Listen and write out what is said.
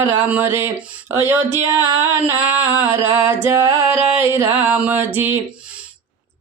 રામ રે, અયોધ્યાના રાજા રાય રામજી.